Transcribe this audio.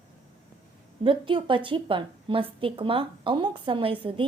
મૃત્યુ પછી પણ મસ્તિષ્કમાં અમુક સમય સુધી.